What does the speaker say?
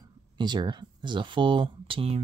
This is a full team.